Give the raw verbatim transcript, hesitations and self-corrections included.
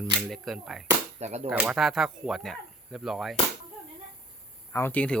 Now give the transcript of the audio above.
มันเล็กเกินไป แต่ก็โดน แต่ว่าถ้าถ้าขวดเนี่ย เรียบร้อย เอาจริงถือ